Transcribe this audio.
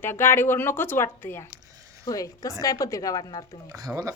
त्या गाडीवर नकोच वाटतं या. होय, कसं काय पत्रिका वाटणार तुम्ही? हा मला.